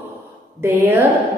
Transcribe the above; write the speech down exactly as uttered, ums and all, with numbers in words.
Their.